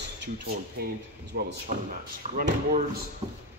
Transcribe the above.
Two-tone paint, as well as color matched running boards.